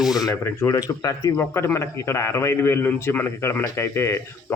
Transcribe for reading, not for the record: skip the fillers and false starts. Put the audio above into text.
కూడా ఉన్నాయి ఫ్రెండ్స్, చూడొచ్చు. ప్రతి ఒక్కటి మనకి ఇక్కడ 65,000 నుంచి మనకి ఇక్కడ మనకైతే.